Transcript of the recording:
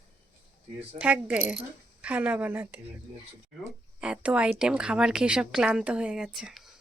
থাক গয়ে খানা বানাতে। এত আইটেম খাবার খেয়ে সব ক্লান্ত হয়ে গেছে।